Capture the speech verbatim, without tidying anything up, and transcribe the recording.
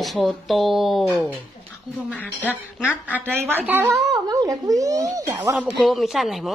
Soto. Aku rumah ada, ngat ada iwak. Kalau mau ya kuwi, ya ora gowo misan.